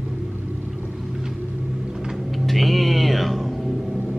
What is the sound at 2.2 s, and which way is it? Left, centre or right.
Music, centre.